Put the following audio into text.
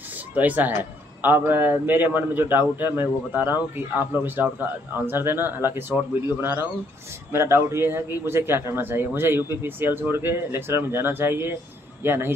तो ऐसा है। अब मेरे मन में जो डाउट है मैं वो बता रहा हूँ कि आप लोग इस डाउट का आंसर देना। हालांकि शॉर्ट वीडियो बना रहा हूँ। मेरा डाउट ये है कि मुझे क्या करना चाहिए, मुझे UPPCL छोड़ के लेक्चरर में जाना चाहिए या नहीं।